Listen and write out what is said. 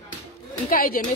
Nke a eji eme.